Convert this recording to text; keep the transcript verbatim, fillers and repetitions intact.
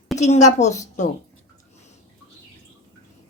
চিচিঙ্গা পোস্ত।